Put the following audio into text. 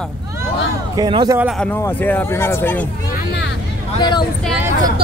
Que no se va la... Ah, no, así es la primera se. Pero usted ha hecho